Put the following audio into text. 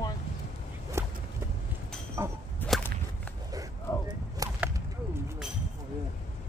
Oh. Oh. Oh, yeah.